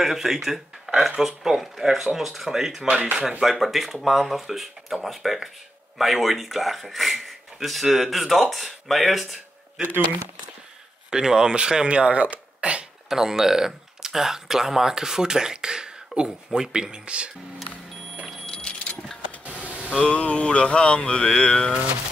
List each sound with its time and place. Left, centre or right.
0.0 s speech: centre
11.1 s speech: centre
13.1 s speech: centre; by 17.3 s right
18.5 s a sound: centre
19.6 s a sound: right
20.1 s cattle: left